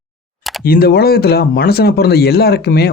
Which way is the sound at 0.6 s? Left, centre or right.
Left.